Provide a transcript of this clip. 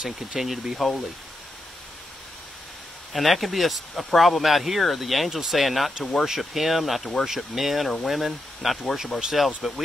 And continue to be holy. And that can be a problem out here. The angel's saying not to worship him, not to worship men or women, not to worship ourselves, but we